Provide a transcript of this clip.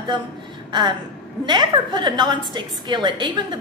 Them. Never put a nonstick skillet, even the